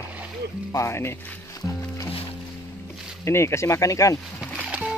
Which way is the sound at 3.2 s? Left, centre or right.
Left.